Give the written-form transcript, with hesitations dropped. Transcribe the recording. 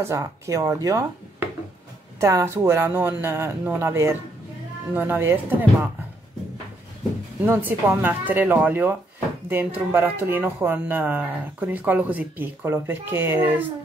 Cosa che odio, te natura non avertene, ma non si può mettere l'olio dentro un barattolino con il collo così piccolo, perché